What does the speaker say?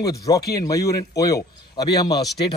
With Rocky and Mayur and Oyo. अभी हम state.